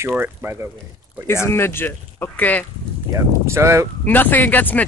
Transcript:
Short, by the way. But He's a midget, okay? Yep. So nothing against midgets.